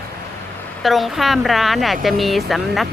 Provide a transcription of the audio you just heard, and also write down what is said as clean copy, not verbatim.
ตรงข้ามร้านน่ะจะมีสำนัก